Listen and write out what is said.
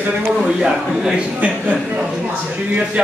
Saremo noi gli altri, ci divertiamo.